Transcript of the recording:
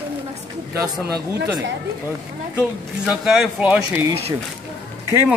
Da sem nagutani. Pa to, zakaj flaše iščem? Kaj ima?